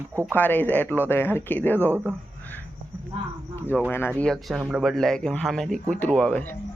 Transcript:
ખુખારે છે એટલો તો હરખી દેજો તો. જો એના રિએક્શન હમણાં બદલાય કે સામેથી કૂતરું આવે.